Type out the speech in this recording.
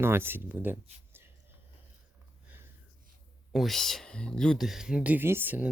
Буде. Ось, люди, ну дивіться.